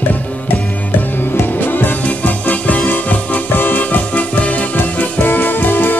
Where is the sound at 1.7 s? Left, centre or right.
Left.